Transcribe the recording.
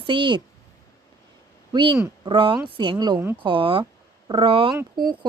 ซีด วิ่งร้องเสียงหลงขอร้องผู้คน